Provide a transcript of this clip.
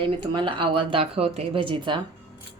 मी तुम्हाला आवाज दाखवते भजीचा.